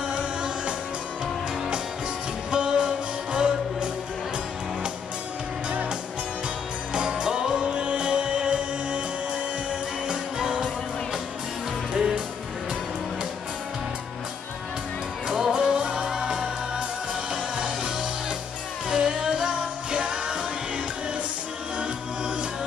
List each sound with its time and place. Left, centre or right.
0.1 s music: right
2.5 s music: right
5.7 s music: right
6.9 s music: right
11.9 s music: centre
15.2 s music: centre
15.8 s music: right
16.1 s music: centre
18.9 s music: centre